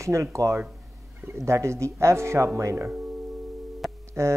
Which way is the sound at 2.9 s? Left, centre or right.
Centre.